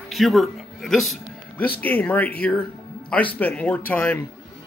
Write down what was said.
Q*bert, this game right here, I spent more time.